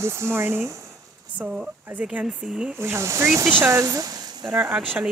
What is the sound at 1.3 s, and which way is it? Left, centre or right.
Speech, centre.